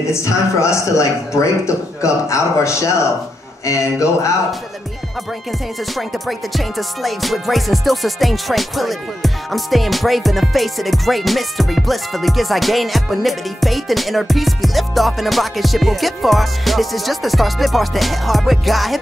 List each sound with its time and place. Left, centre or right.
0.0 s speech: left
5.9 s music: centre